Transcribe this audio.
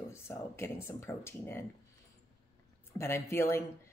So getting some protein in. But I'm feeling